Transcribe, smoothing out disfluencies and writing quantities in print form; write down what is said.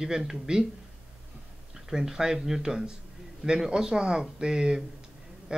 Given to be 25 newtons. Then we also have the